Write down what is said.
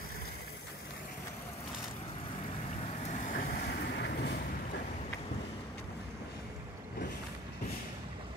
(no speech)